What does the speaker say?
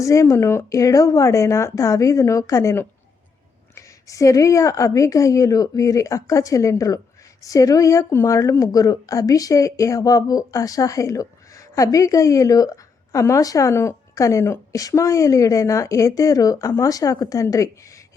ఓజెమును, ఏడవ వాడైన దావీదును కనెను. సెరూయా, అబీగయీలు వీరి అక్క చెల్లెండ్రులు. సెరూయా కుమారులు ముగ్గురు: అబీషై, యోవాబు, అశాహేలు. అబీగయీలు అమాశాను కనెను. ఇష్మాయేలీయుడైన ఏతెరు అమాశాకు తండ్రి.